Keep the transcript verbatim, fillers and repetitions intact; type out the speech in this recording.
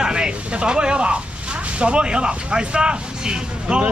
呢，这大尾好无？大尾好无？来三四五。